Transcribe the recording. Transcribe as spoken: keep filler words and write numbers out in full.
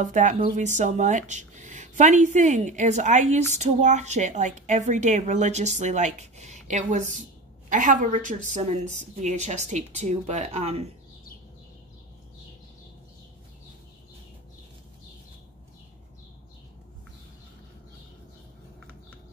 That movie so much. Funny thing is, I used to watch it like every day religiously. Like it was, I have a Richard Simmons V H S tape too, but um,